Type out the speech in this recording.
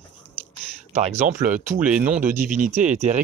Par exemple, tous les noms de divinités étaient